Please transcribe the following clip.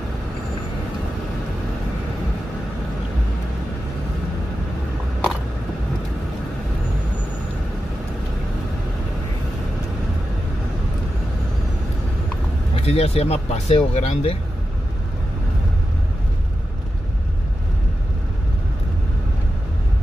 Aquí ya se llama Paseo Grande.